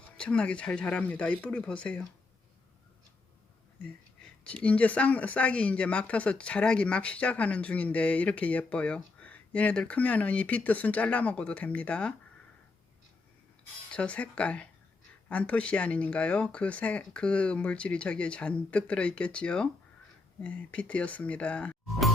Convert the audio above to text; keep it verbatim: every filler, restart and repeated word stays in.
엄청나게 잘 자랍니다. 이 뿌리 보세요. 네. 이제 싹, 싹이 이제 막 터서 자라기 막 시작하는 중인데 이렇게 예뻐요. 얘네들 크면은 이 비트 순 잘라 먹어도 됩니다. 저 색깔 안토시아닌인가요? 그 색, 그 물질이 저기에 잔뜩 들어있겠지요. 예, 비트였습니다.